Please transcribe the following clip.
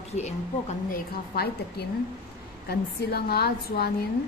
Khi eng pawh kan nei kha fai takin kan sil anga chuanin.